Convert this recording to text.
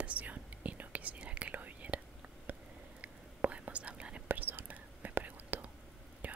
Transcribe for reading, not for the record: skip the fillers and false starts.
Habitación y no quisiera que lo oyera. ¿Podemos hablar en persona?, me preguntó. Yo.